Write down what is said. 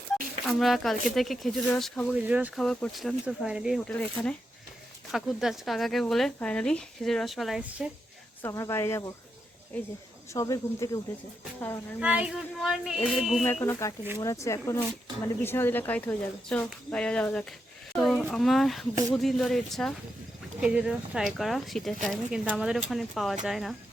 আমরা কালকে থেকে খেজুর রস খাবো, খেজুর রস খাবো করছিলাম। তো ফাইনালি হোটেলে এখানে ঠাকুরদাস কাকাকে বলে ফাইনালি খেজুর রসওয়ালা এসছে। তো আমরা বাইরে যাবো। এই যে সবে ঘুম থেকে উঠেছে। Hi, good morning. এদের ঘুম এখনো কাটেনি, মনে হচ্ছে এখনো মানে বিছানা দিলে কাইত হয়ে যাবে। চো বাইরে যাওয়া যাক। তো আমার বহুদিন ধরে ইচ্ছা খেজুরের রস ট্রাই করা শীতের টাইমে, কিন্তু আমাদের ওখানে পাওয়া যায় না।